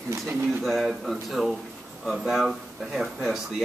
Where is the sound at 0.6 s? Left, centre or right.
Centre.